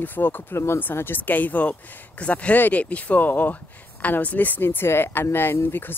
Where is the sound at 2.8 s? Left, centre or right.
Left.